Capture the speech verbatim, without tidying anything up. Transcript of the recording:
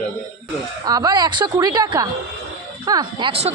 আবার একশো কুড়ি টাকা। হ্যাঁ, একশো।